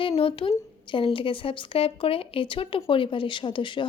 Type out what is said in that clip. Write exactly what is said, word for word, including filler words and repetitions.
নতুন চ্যানেলটিকে সাবস্ক্রাইব করে এই ছোট্ট পরিবারের সদস্য।